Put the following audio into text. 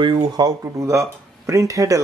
You how to do the printhead.